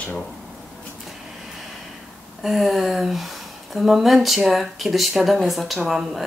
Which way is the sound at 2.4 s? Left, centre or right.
Centre.